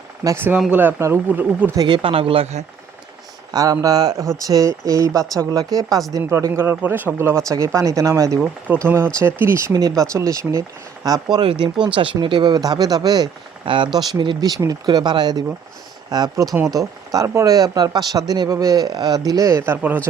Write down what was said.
ম্যাক্সিমামগুলো আপনার উপর উপর থেকে পানাগুলা খায়। আর আমরা হচ্ছে এই বাচ্চাগুলাকে 5 দিন ব্রডিং করার পরে সবগুলো বাচ্চাকে পানিতে নামায় দিব। প্রথমে হচ্ছে 30 মিনিট বা 40 মিনিট, পরের দিন 50 মিনিট, এভাবে ধাপে ধাপে 10 মিনিট 20 মিনিট করে বাড়াইয়া দিব প্রথমত। তারপরে আপনার 5-7 দিন এভাবে দিলে তারপরে হচ্ছে।